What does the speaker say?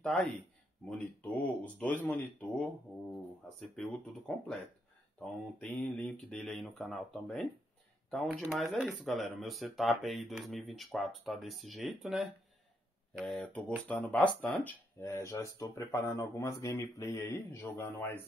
Tá aí. Monitor, os dois monitor, a CPU, tudo completo. Então tem link dele aí no canal também. Então demais é isso, galera. O meu setup aí 2024 tá desse jeito, né? Eu tô gostando bastante. Já estou preparando algumas gameplay aí, jogando.